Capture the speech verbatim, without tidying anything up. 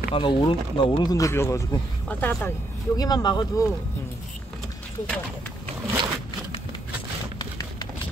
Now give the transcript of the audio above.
아, 나 오른 나 오른손잡이여가지고. 왔다 갔다 하기. 여기만 막아도 음. 좋을 것 같아.